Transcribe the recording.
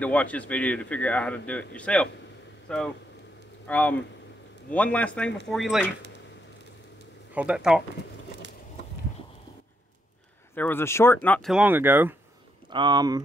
To watch this video to figure out how to do it yourself. So, one last thing before you leave. Hold that thought. There was a short not too long ago.